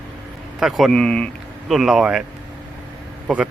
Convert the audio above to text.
ถ้าคน รุ่นเรา ปก